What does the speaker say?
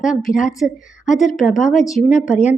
Virat sir, ಅದರ ಪ್ರಭಾವ ಜೀವನ ಪರ್ಯಂತ.